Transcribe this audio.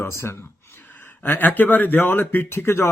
আছেন। একেবারে দেওয়ালে পিঠ থেকে যাওয়া।